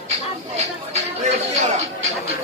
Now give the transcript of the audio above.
Prego, signora.